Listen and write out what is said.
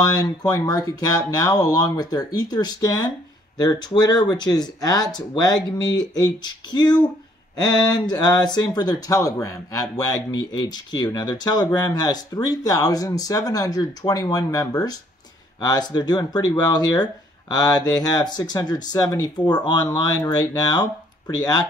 On CoinMarketCap now, along with their Etherscan, their Twitter, which is at WAGMIHQ, and same for their Telegram, at WAGMIHQ. Now, their Telegram has 3,721 members, so they're doing pretty well here. They have 674 online right now, pretty active.